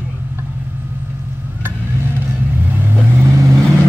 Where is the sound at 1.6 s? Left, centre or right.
Right.